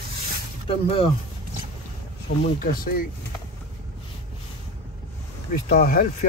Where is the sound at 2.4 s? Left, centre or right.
Left.